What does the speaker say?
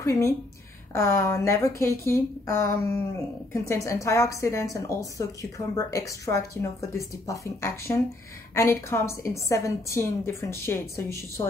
Creamy, never cakey, contains antioxidants and also cucumber extract, you know, for this depuffing action. And it comes in 17 different shades, so you should